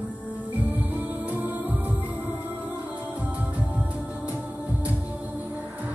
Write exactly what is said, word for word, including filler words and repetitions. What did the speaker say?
(no speech)